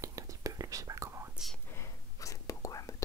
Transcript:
Inaudible, je sais pas comment on dit. Vous êtes beaucoup à me